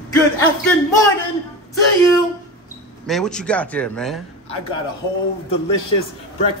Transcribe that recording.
Good effing morning to you. Man, what you got there, man? I got a whole delicious breakfast.